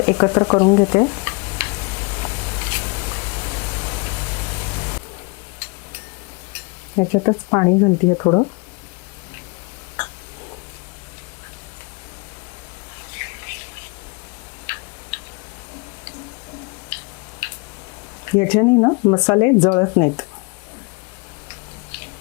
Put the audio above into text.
एकत्र करून घेते. याच्यातच पाणी घालते थोडं. याच्याने ना मसाले जळत नाहीत.